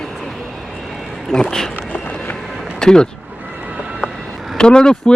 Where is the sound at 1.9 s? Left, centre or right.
Left.